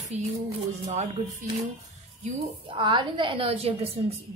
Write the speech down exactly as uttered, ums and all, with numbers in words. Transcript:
For you, who is not good for you. You are in the energy of